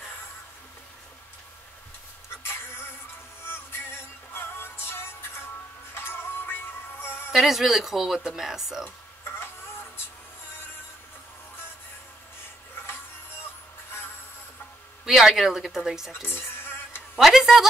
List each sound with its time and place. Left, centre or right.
2.4 s music: left
7.3 s speech: centre
9.2 s a sound: left
15.0 s speech: centre
16.3 s music: left
17.2 s speech: centre